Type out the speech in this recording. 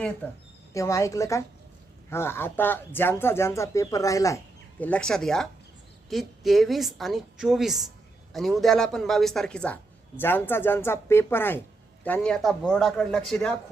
येतं तेव्हा ऐकलं काय? हां, आता ज्यांचा ज्यांचा पेपर राहिला आहे ते लक्षात घ्या की 23 आणि 24 आणि उद्याला पण 22 तारखेचा ज्यांचा ज्यांचा पेपर आहे त्यांनी आता बोर्डाकडे लक्ष द्या.